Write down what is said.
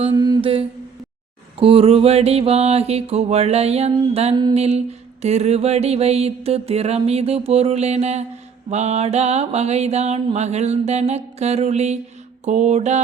புகுந்து குறுவடிவாகிக் குவலயந் தன்னில் திருவடி வைத்துத் திறமிது பொருளென வாடா வகைதான் மகிழ்ந்தெனக் கருளிக் கோடா.